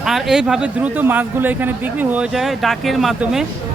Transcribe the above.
আর এইভাবে দ্রুত মাছগুলো এখানে বিক্রি হয়ে যায় ডাকের মাধ্যমে।